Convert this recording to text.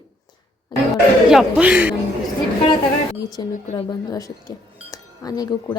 ಹಾಗೆ ಈಚೆನೂ ಕೂಡ ಬಂದು ಅಷ್ಟೊತ್ತಿಗೆ ಆನೆಗೂ ಕೂಡ.